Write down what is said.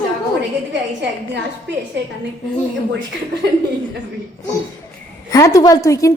রেখে দিবি, এসে একদিন আসবি, এসে এখানে পরিষ্কার করে নিয়ে যাবি। হ্যাঁ তুবাল, তুই কিন্তু।